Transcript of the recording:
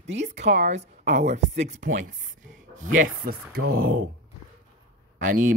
These cars are worth 6 points. Yes, let's go. I need